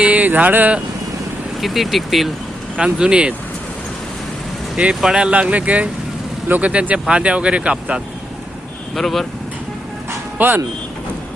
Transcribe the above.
ते झाडं किती टिकतील, कारण जुनी आहेत. ते पडायला लागले की लोक त्यांच्या फांद्या वगैरे कापतात, बरोबर. पण.